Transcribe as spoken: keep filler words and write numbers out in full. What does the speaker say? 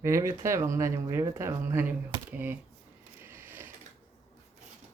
멜메탈 망나뇽, 멜메탈 망나뇽 이렇게.